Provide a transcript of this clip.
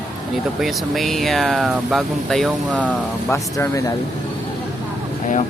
Dito po yun sa may bagong tayong bus terminal. Ayun.